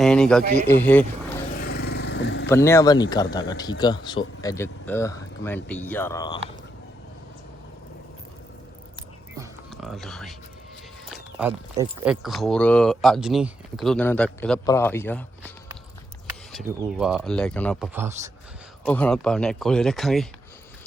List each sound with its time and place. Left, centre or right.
0.0 s speech: centre
1.5 s vehicle: left
2.5 s speech: centre
9.4 s music: centre
11.1 s speech: centre
18.9 s speech: centre